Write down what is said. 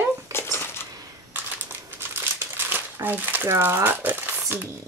I got, let's see.